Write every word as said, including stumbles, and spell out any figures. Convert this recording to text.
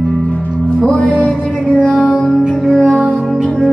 Forever and round and round and